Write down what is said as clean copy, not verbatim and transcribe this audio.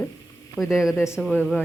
അപ്പോൾ ഇത് ഏകദേശം വേവായി.